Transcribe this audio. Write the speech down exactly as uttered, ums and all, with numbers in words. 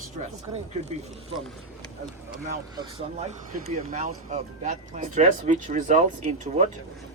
Stress could be from a amount of sunlight, could be amount of that plant. Stress which results into what?